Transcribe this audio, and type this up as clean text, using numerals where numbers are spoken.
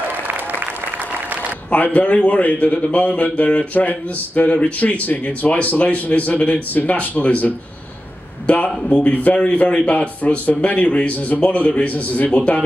I'm very worried that at the moment there are trends that are retreating into isolationism and into nationalism. That will be very, very bad for us for many reasons, and one of the reasons is it will damage.